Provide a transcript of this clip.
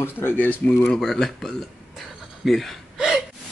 Mostrar que es muy bueno para la espalda. Mira.